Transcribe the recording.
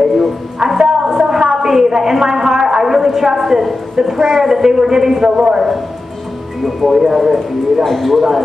Ellos. I felt so happy that in my heart I really trusted the prayer that they were giving to the Lord. Yo podía recibir ayuda.